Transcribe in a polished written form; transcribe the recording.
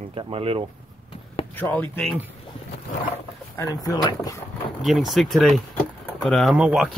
Got my little trolley thing. I didn't feel like getting sick today, but I'm gonna walk.